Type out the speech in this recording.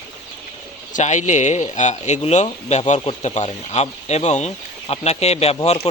চাইলে এগুলো ব্যবহার করতে পারেন। এবং আপনাকে ব্যবহার।